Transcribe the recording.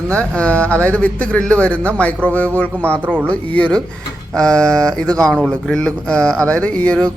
അതായത് വിത്ത് ഗ്രില്ല് വരുന്ന മൈക്രോവേവുകൾക്ക് മാത്രമേ ഉള്ളൂ ഈ ഒരു ഇത് കാണുള്ളൂ. ഗ്രില്ല്, അതായത് ഈ ഒരു